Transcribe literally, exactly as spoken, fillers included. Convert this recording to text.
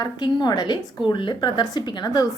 Working model സ്കൂളിൽ പ്രദർശിപ്പിക്കണ ദിവസം.